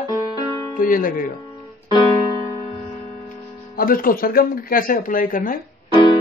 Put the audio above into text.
तो ये लगेगा। अब इसको सरगम कैसे अप्लाई करना है?